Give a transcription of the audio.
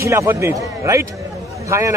खिलाफत नहीं थे, राइट? हाँ या ना?